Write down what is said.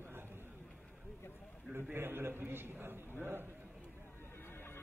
Le père de la police qui est un poulain.